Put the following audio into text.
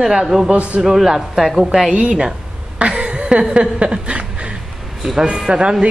Dato 'o posto d' 'o latte, 'a cocaina. Si passa tanto.